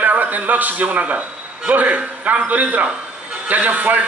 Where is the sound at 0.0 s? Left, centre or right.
Right.